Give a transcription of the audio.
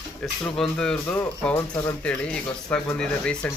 ಹೆಸರು ಬಂದು ಇವ್ರದ್ದು ಪವನ್ ಸರ್ ಅಂತೇಳಿ, ಈಗ ಹೊಸದಾಗಿ ಬಂದಿದೆ. ರೀಸೆಂಟ್.